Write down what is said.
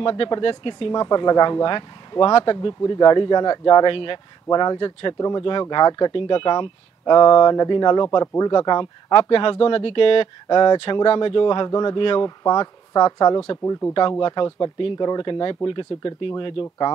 मध्य प्रदेश की सीमा पर लगा हुआ है, वहाँ तक भी पूरी गाड़ी जा रही है। वनांचल क्षेत्रों में जो है घाट कटिंग का काम, नदी नालों पर पुल का काम। आपके हसदो नदी के छेंगुरा में जो हसदो नदी है वो 5-7 सालों से पुल टूटा हुआ था, उस पर 3 करोड़ के नए पुल की स्वीकृति हुई है, जो काम।